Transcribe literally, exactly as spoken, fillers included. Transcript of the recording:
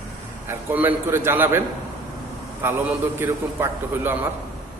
আর comment করে জানাবেন ভালো মন্দ কীরকম পাকটা হইলো আমার।